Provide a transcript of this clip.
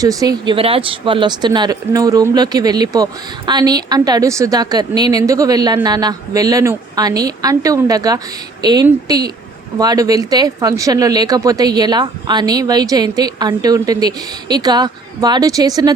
చూసి యువరాజ్ వాళ్ళు వస్తున్నారు, నువ్వు రూమ్లోకి వెళ్ళిపో అని అంటాడు సుధాకర్. నేనెందుకు వెళ్ళాను నాన్న, వెళ్ళను అని అంటూ ఉండగా, ఏంటి వాడు వెళ్తే ఫంక్షన్లో లేకపోతే ఎలా అని వైజయంతి అంటూ ఉంటుంది. ఇక వాడు చేసిన.